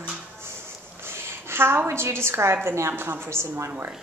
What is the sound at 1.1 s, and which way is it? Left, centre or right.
A woman's voice, right.